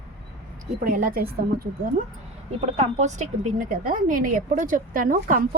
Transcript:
ఇప్పుడు ఎలా చేస్తామో చూద్దాము. ఇప్పుడు కంపోస్టిక్ బిన్ కదా, నేను ఎప్పుడూ చెప్తాను.